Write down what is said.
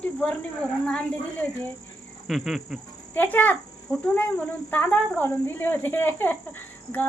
बरणी भरून अंडे दिले होते, त्याच्यात फुटू नाही म्हणून तांदळात घालून दिले होते.